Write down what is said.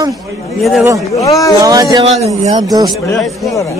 ये देखो यार दोस्त।